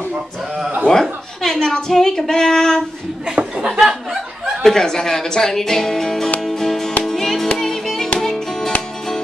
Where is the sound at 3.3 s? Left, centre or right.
Right.